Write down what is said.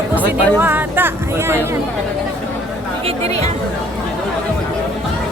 Po si Diwata. Ayan. Sige, diri ah.